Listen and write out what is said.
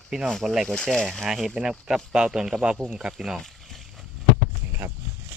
พี่น้องกดไลค์กดแชร์หาเห็ดไปนะกับเบาตนกับเบาพุ่มครับพี่น้อง ครับ